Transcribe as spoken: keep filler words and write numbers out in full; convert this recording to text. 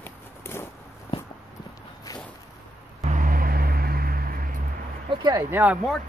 Okay, now I've marked